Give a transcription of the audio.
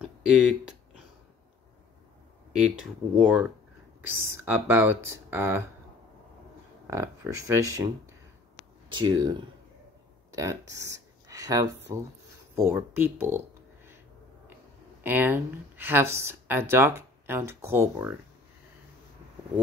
It works about a profession that's helpful for people and has a duck and cover.